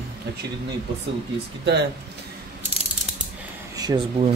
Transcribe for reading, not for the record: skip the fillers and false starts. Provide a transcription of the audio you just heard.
Очередные посылки из Китая. Сейчас будем.